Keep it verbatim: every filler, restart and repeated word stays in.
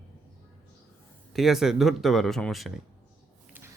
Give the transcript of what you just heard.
ঠিক আছে, ধরতে পারো, সমস্যা নেই।